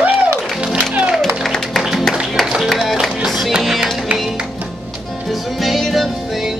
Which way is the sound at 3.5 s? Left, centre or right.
Centre.